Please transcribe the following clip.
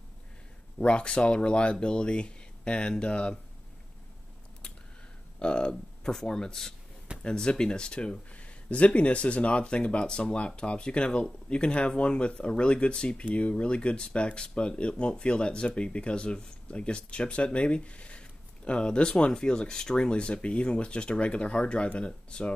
Rock solid reliability and performance and zippiness too. Zippiness is an odd thing about some laptops. You can have one with a really good CPU, really good specs, but it won't feel that zippy because of, I guess, the chipset maybe. This one feels extremely zippy, even with just a regular hard drive in it. So.